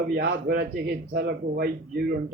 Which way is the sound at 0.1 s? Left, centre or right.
Right.